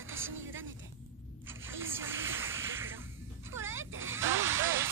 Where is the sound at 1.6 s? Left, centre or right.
Right.